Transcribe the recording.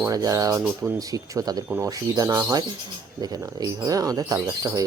যারা নতুন শিখছো তাদের কোনো অসুবিধা না হয়। দেখে নাও, এইভাবে আমাদের তাল গাছটা হয়ে।